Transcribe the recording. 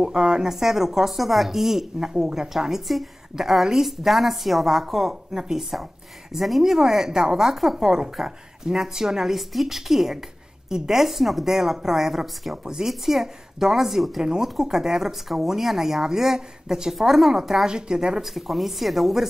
Na severu Kosova i u Gračanici. List Danas je ovako napisao. Zanimljivo je da ovakva poruka nacionalističkijeg i desnog dela proevropske opozicije dolazi u trenutku kada Evropska unija najavljuje da će formalno tražiti od Evropske komisije da uvrsti